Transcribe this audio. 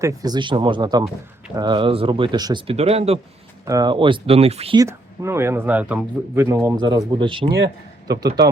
Фізично можна там зробити щось під оренду. Ось до них вхід. Ну, я не знаю, там видно вам зараз буде чи ні. Тобто там.